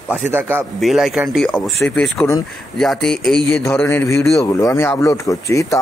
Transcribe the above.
পাশে থাকা বেল আইকনটি অবশ্যই প্রেস করুন, যাতে এই যে ধরনের ভিডিওগুলো আমি আপলোড করছি তা